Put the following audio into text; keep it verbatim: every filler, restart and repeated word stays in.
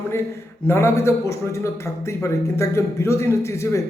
নানাবিধ প্রশ্নচিহ্ন থাকতেই পারে, কিন্তু একজন বিরোধী নেত্রী হিসেবে।